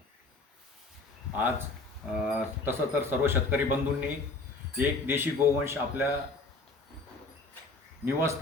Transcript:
आज तसं तर सर्व शेतकरी बंधूंनी एक देशी गोवंश आपल्या निवास.